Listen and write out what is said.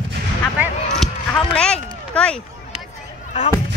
អាបែអាហុងលេងអង្គុយ។